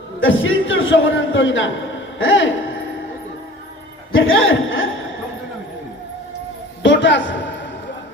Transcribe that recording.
শিলচর শহরের দই না, হ্যাঁ দেখে, হ্যাঁ? দুটা আছে।